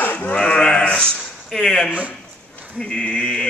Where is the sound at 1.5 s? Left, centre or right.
Centre.